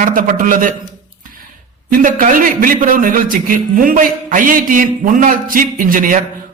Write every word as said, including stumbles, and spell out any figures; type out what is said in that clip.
நடத்தப்பட்டுள்ளது. இந்த கல்வி விழிப்புணர்வு நிகழ்ச்சிக்கு மும்பை ஐஐடியின் முன்னாள் சீஃப் இன்ஜினியர்.